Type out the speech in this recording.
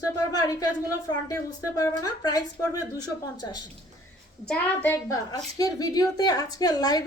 পারবা, আর এই কাজগুলো ফ্রন্টে বুঝতে পারবে না। প্রাইস পড়বে 250। যা দেখবা আজকের ভিডিওতে, আজকের লাইভ।